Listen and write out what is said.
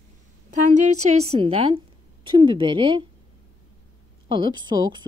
Tencere içerisinden tüm biberi alıp soğuk su